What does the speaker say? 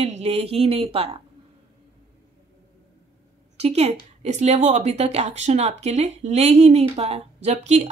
ले ही नहीं पाया, ठीक है, इसलिए वो अभी तक एक्शन आपके लिए ले ही नहीं पाया, जबकि।